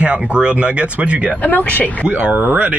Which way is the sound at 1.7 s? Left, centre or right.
Left.